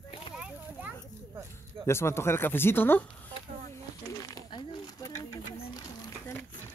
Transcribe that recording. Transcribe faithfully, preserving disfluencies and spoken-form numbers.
Ya se va a antojar el cafecito, ¿no?